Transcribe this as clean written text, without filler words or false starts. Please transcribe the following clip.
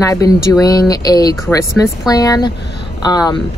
I've been doing a Christmas plan.